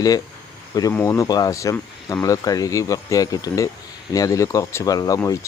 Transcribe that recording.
ഒരു 3 പ്രാവശ്യം നമ്മൾ കഴുകി വൃത്തിയാക്കിയിട്ടുണ്ട്. ഇനി അതിൽ കുറച്ച് വെള്ളം ഒഴിച്ച്.